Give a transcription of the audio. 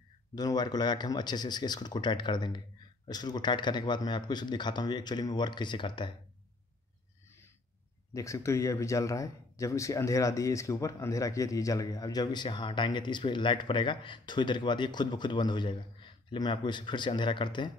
दोनों वायर को लगा के हम अच्छे से इसके स्क्रू को टाइट कर देंगे। स्क्रू को टाइट करने के बाद मैं आपको इसे दिखाता हूँ ये एक्चुअली में वर्क कैसे करता है। देख सकते हो ये अभी जल रहा है। जब इसे अंधेरा दिए, इसके ऊपर अंधेरा किए तो ये जल गया। अब जब इसे हटाएंगे तो इस पर लाइट पड़ेगा, थोड़ी देर के बाद ये खुद ब खुद बंद हो जाएगा। चलिए मैं आपको इसे फिर से अंधेरा करते हैं।